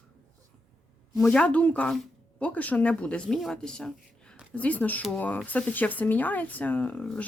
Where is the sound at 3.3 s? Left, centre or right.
Centre.